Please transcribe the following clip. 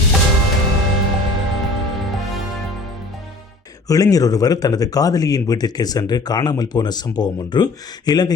இளைஞர் ஒருவர் தனது காதலியின் வீட்டிற்கு சென்று காணாமல் போன சம்பவம் ஒன்று இலங்கை.